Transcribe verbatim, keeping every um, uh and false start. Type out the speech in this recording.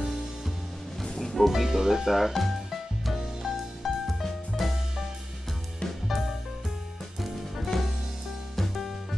Un poquito de sal.